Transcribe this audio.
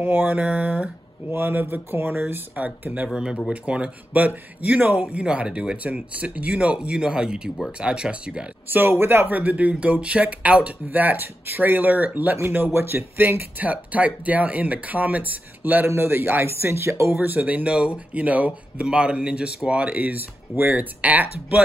Corner, one of the corners. I can never remember which corner, but you know how to do it, and you know how YouTube works. I trust you guys. So without further ado, go check out that trailer. Let me know what you think. Type down in the comments. Let them know that I sent you over so they know, you know, the Modern Ninja Squad is where it's at. But